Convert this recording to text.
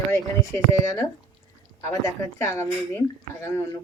এবার এখানে শেষ হয়ে গেল। আবার দেখা হচ্ছে আগামী দিন, আগামী অন্য।